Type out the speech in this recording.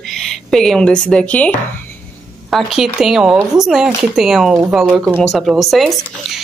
Peguei um desse daqui. Aqui tem ovos, né? Aqui tem o valor que eu vou mostrar pra vocês.